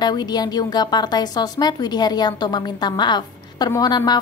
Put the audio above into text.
Widi yang diunggah Partai Sosmed, Widi Haryanto meminta maaf. Permohonan maaf.